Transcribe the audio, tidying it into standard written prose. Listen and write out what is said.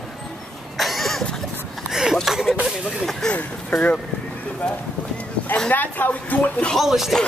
Watch, look at me, look at me, look at me. Hurry up. And that's how we do it in Hollister.